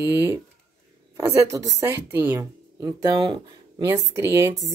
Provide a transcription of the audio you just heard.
E fazer tudo certinho. Então, minhas clientes.